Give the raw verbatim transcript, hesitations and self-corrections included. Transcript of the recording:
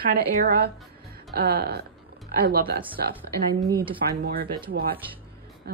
Kind of era. Uh, I love that stuff, and I need to find more of it to watch.